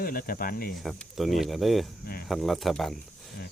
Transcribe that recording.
อรัฐบาลนี่ ครับ ตัวนี้แหละเด้อท่านรัฐบาล